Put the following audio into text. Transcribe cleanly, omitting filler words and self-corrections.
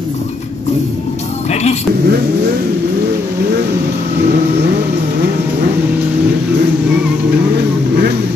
It looks.